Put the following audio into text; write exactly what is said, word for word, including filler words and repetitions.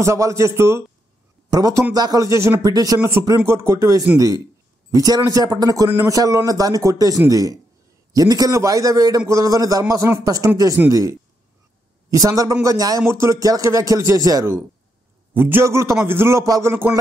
సవాలు చేస్తూ ప్రభుత్వం దాఖలు చేసిన పిటిషన్ను సుప్రీంకోర్టు కొట్టివేసింది. విచారణ చేపట్టిన కొన్ని నిమిషాల్లోనే దాన్ని కొట్టేసింది. ఎన్నికలను వాయిదా వేయడం కుదరదని ధర్మాసనం స్పష్టం చేసింది. ఈ సందర్భంగా న్యాయమూర్తులు కీలక వ్యాఖ్యలు చేశారు. ఉద్యోగులు తమ విధుల్లో పాల్గొనకుండా